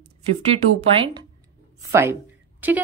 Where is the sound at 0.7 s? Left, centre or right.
Centre.